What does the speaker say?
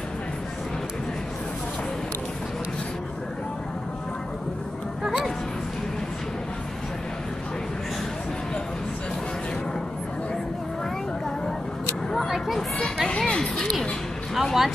Go ahead. Well, I can sit right here and see you. I'll watch.